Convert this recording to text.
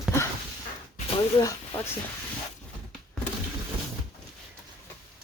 어이구야, 박스.